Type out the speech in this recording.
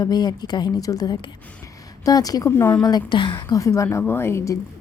আর কি কাহিনী চলতে থাকে। তো আজকে খুব নর্মাল একটা কফি বানাবো। এই যে।